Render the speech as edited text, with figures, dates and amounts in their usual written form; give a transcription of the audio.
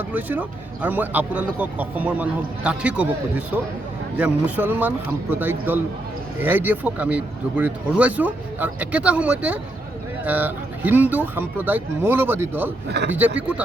লৈছিলোঁ। আৰু মই আপোনালোকক অসমৰ মানুহক ডাঠি ক'ব খুজিছোঁ যে মুছলমান সাম্প্ৰদায়িক দল AIDFক আমি ধুবুৰীত হৰুৱাইছোঁ আৰু একেটা সময়তে হিন্দু সাম্প্ৰদায়িক মৌলবাদী দল বিজেপিকো।